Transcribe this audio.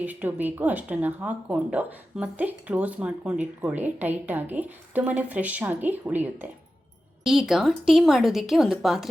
ಎಷ್ಟು ಬೇಕೋ ಅಷ್ಟನ್ನು ಹಾಕ್ಕೊಂಡು ಮತ್ತೆ ಕ್ಲೋಸ್ ಮಾಡ್ಕೊಂಡು ಇಟ್ಕೊಳ್ಳಿ ಟೈಟಾಗಿ. ತುಂಬಾ ಫ್ರೆಶ್ ಆಗಿ ಉಳಿಯುತ್ತೆ. ಈಗ ಟೀ ಮಾಡೋದಕ್ಕೆ ಒಂದು ಪಾತ್ರೆ.